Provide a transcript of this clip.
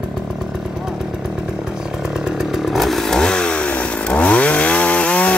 (no speech)